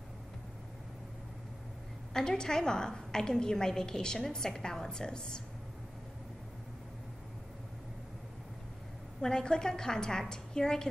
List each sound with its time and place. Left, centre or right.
2.1 s a woman's voice: centre
9.2 s a woman's voice: centre